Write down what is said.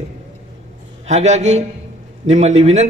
ಹಾಗಾಗಿ ನಿಮ್ಮಲ್ಲಿ ವಿನಂತಿ.